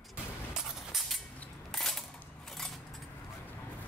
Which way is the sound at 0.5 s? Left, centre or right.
Centre.